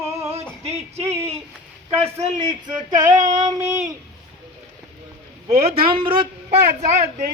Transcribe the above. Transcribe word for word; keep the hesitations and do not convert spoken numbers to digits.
बुद्धीची कसलीच कमी, बोधामृत पाजा दे.